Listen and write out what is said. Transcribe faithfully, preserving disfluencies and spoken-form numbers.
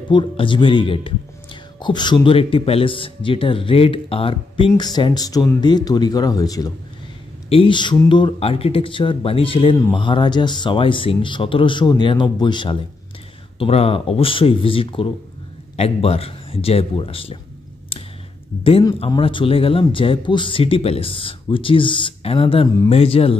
Jaipur Ajmeri gate খুব সুন্দর একটি প্যালেস, যেটা রেড আর পিঙ্ক স্যান্ডস্টোন দিয়ে তৈরি করা হয়েছিল। এই সুন্দর আর্কিটেকচার বানিয়েছিলেন মহারাজা সওয়াই সিং সতেরোশো নিরানব্বই সালে। তোমরা অবশ্যই ভিজিট করো একবার জয়পুর আসলে। দেন আমরা চলে গেলাম Jaipur city palace, which is another major.